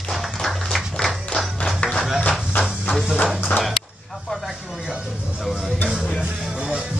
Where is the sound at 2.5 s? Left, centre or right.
Left.